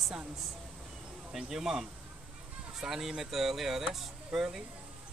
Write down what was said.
Sons. Thank you, mom. We staan hier met de lerares, Pearly.